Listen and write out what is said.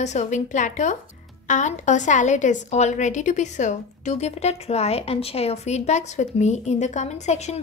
A serving platter, and a salad is all ready to be served. Do give it a try and share your feedbacks with me in the comment section.